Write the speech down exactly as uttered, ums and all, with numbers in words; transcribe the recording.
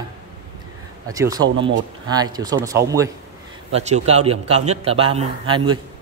À, chiều sâu là một, hai, chiều sâu là sáu mươi và chiều cao điểm cao nhất là ba mươi, hai mươi.